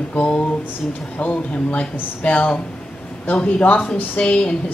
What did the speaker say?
Gold seemed to hold him like a spell, though he'd often say in his